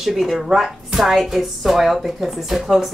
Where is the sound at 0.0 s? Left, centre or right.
Centre.